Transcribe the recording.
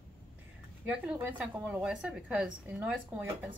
Yo aquí les voy a enseñar cómo lo voy a hacer, because no es como yo pensé.